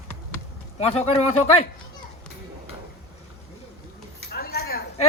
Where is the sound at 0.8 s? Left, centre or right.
Left.